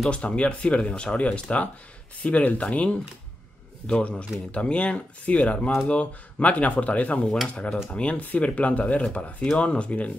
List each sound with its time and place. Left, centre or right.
0.1 s speech: centre